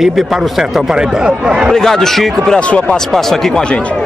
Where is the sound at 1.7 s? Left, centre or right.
Centre.